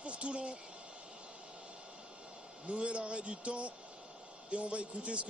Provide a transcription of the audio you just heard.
Pour Toulon. Nouvel arrêt du temps. Et on va écouter ce que